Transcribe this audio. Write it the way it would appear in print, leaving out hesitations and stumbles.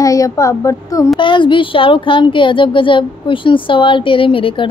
है या पाप, बट तुम फैंस भी शाहरुख खान के अजब गजब क्वेश्चन सवाल टेढ़े मेरे कर।